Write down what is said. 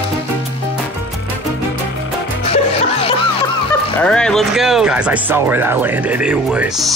All right, let's go. Guys, I saw where that landed. It went